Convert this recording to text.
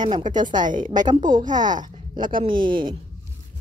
แหม่มก็จะใส่ใบกำปูค่ะ แล้วก็มี